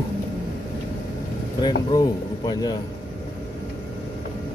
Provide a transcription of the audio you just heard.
Keren bro rupanya.